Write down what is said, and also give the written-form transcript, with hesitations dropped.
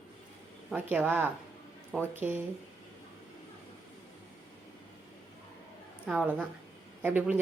ஓகேவா? ஓகே, அவ்வளோதான். எப்படி புளிஞ்சு.